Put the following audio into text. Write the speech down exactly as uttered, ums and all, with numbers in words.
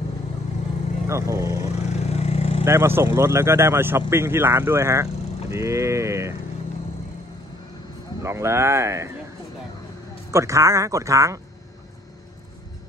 โอ้โห ได้มาส่งรถแล้วก็ได้มาช้อปปิ้งที่ร้านด้วยฮะ นี่ ลองเลย กดค้างฮะ กดค้าง